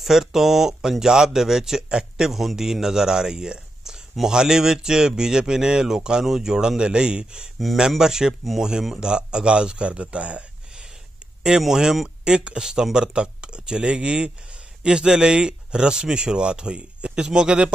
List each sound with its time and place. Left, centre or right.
0.0 s speech: centre; by 10.4 s right
11.4 s speech: centre
12.3 s speech: right